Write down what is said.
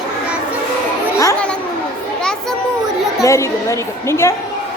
ரசமும் உருளைக்கிழங்கும். Very good, very good. நீங்கள்?